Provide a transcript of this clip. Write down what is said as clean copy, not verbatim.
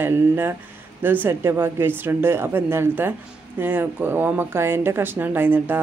എല്ലാ ഇതും സെറ്റപ്പ് ആക്കി വെച്ചിട്ടുണ്ട്. അപ്പോൾ ഇന്നലത്തെ ഓമക്കായന്റെ കഷ്ണം ഉണ്ടായിരുന്നു കേട്ടോ.